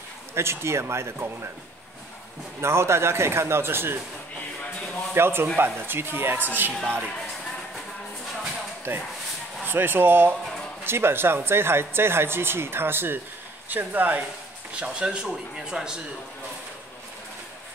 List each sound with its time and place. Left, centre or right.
0.3 s a man's voice: right
2.6 s a man's voice: right
5.1 s a man's voice: right
8.9 s speech: right
14.8 s speech: centre